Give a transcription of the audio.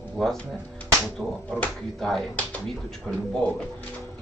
Власне, ото розквітає квіточка любови.